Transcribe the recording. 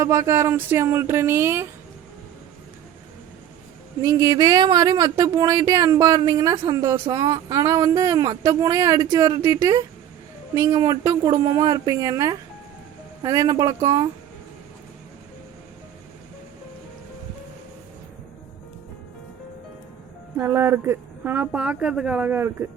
பார்க்க ஆரம்பிச்சிட்டியா மில்ட்ரி? நீங்கள் இதே மாதிரி மற்ற பூனைகிட்டே அன்பாக இருந்தீங்கன்னா சந்தோஷம். ஆனால் வந்து மற்ற பூனையை அடித்து விரட்டிட்டு நீங்கள் மட்டும் குடும்பமாக இருப்பீங்க. என்ன அது என்ன பழக்கம்? நல்லா இருக்குது, ஆனால் பார்க்கறதுக்கு அழகாக இருக்குது.